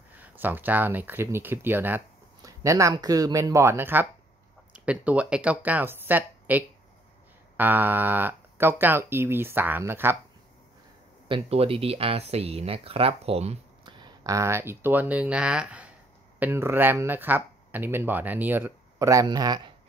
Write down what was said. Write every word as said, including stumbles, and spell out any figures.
สองเจ้าในคลิปนี้คลิปเดียวนะ แนะนำคือเมนบอร์ดนะครับ เป็นตัว เอ็กซ์ เก้าสิบเก้า ZX อ่าเก้าสิบเก้า อี วี สาม นะครับ เป็นตัว ดี ดี อาร์ สี่ นะครับผม อ่าอีกตัวหนึ่งนะฮะ เป็นแรมนะครับ อันนี้เป็นบอร์ดนะอันนี้แรมนะฮะ